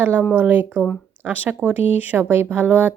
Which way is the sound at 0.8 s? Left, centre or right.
Centre.